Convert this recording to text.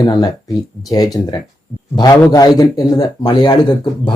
P Jayachandran. ഭാവഗായകൻ എന്നത് മലയാളികൾക്ക്.